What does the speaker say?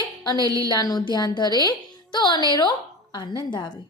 અને લીલાનું ધ્યાન ધરે તો અનેરો આનંદ આવે.